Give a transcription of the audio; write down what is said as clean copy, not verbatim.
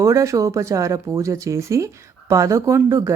షోడశోపచార పూజ చేసి 11.